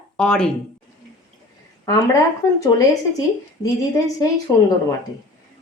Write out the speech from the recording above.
অরিন। আমরা এখন চলে এসেছি দিদিদের সেই সুন্দর মাঠে।